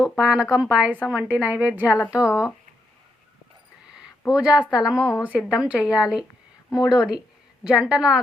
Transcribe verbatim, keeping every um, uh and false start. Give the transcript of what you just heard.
పానకం, పాయసం వంటి నైవేద్యాలతో పూజా స్థలము సిద్ధం చేయాలి. మూడోది జంట.